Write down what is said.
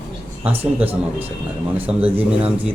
असून कसं मागू शकणार आहे माणूस? समजा जमीन आमची.